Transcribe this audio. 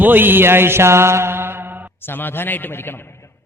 പോയി ആയിഷ. സമാധാനായിട്ട് മരിക്കണം.